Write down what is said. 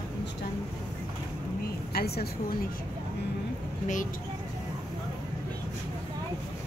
Entstanden. Alles aus Honig. Made.